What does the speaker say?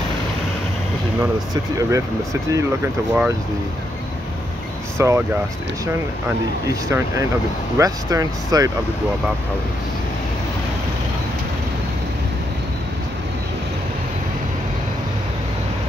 This is known as a city away from the city, looking towards the Sol gas station and the eastern end of the western side of the Baobab Towers.